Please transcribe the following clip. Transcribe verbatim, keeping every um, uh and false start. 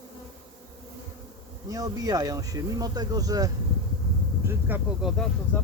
Nie obijają się, mimo tego, że brzydka pogoda, to zawsze.